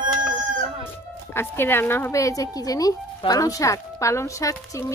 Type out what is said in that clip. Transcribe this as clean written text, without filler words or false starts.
আজকে রান্না হবে এই যে কি জানি পালং শাক, পালং শাক চিংড়ি।